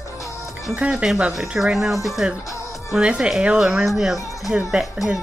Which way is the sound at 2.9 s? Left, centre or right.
Centre.